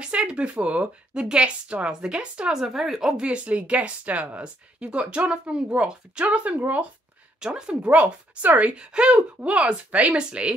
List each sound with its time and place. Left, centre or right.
0.0 s speech: centre
2.5 s speech: centre
3.2 s speech: right
7.3 s speech: centre
7.9 s speech: right